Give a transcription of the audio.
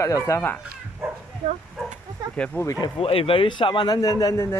Cut yourself ah. No. Be careful, be careful. Hey, very sharp one. Then.